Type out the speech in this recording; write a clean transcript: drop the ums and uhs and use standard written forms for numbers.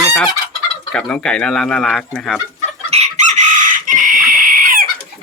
นะครับ กับน้องไก่น่ารักน่ารักนะครับ